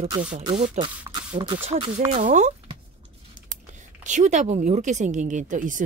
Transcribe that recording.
이렇게 해서 요것도 이렇게 쳐주세요. 키우다 보면 이렇게 생긴 게 또 있을.